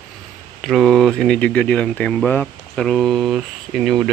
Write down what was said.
Terus ini juga dilem tembak. Terus ini udah.